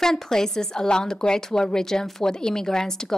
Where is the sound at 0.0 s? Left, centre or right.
Centre.